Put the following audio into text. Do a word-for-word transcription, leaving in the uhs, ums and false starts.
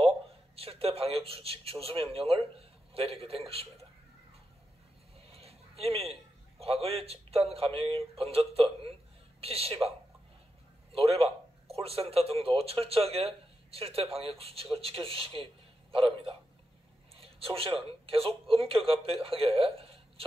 칠 대 방역수칙 준수 명령을 내리게 된 것입니다. 이미 과거에 집단 감염이 번졌던 피씨방, 노래방, 콜센터 등도 철저하게 칠 대 방역수칙을 지켜주시기 바랍니다. 서울시는 계속 엄격하게